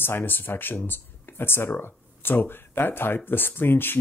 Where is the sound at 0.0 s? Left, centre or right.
Left.